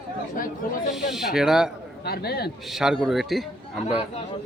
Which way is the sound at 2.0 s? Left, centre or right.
Left.